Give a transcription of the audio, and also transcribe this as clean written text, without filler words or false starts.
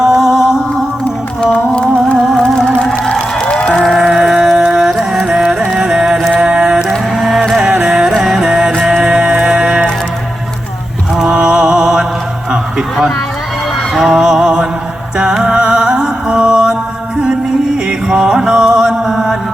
องพร แต่ พรอ้าวผิดท่อน พรจ้า พรคืนนี้ขอนอนบ้าน